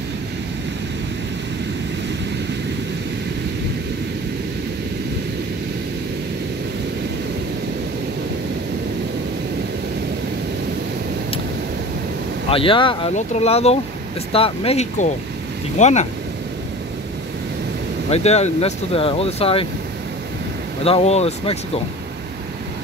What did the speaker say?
Allá al otro lado está México, Tijuana. Right there next to the other side, by that wall is Mexico.